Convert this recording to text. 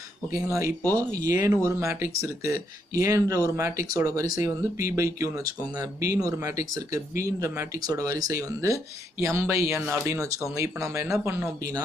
ஓகேங்களா? இப்போது ஏன்னு ஒரு மேட்ரிக்ஸ் இருக்குது. ஏன்ற ஒரு மேட்ரிக்ஸோட வரிசை வந்து பி பை கியூன்னு வச்சுக்கோங்க. பின்னு ஒரு மேட்ரிக்ஸ் இருக்குது. பின்ற மேட்ரிக்ஸோட வரிசை வந்து எம் பை என் அப்படின்னு வச்சுக்கோங்க. இப்போ நம்ம என்ன பண்ணோம் அப்படின்னா,